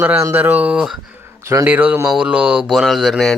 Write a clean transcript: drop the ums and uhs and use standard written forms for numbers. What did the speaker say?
అందరూ? చూడండి, ఈరోజు మా ఊర్లో బోనాలు జరిగినాయండి.